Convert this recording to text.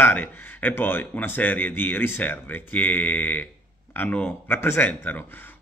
E poi una serie di riserve che rappresentano.